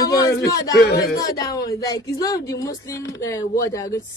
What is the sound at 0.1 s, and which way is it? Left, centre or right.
Speech, centre.